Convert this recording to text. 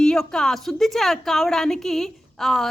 ఈ యొక్క శుద్ధి కావడానికి.